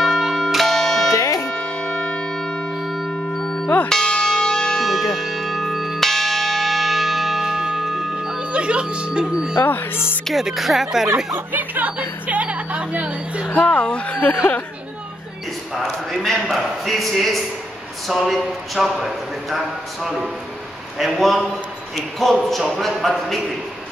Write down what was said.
Dang. Oh. Oh my god. I was like, oh shit. Oh, scared the crap out of me. Oh. This part, remember, this is solid chocolate, the dark solid. I want a cold chocolate, but liquid.